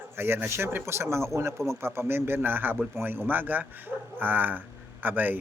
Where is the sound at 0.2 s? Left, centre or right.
Right.